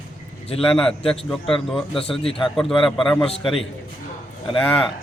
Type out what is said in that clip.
જિલ્લાના અધ્યક્ષ ડૉક્ટર દશરથજી ઠાકોર દ્વારા પરામર્શ કરી અને આ.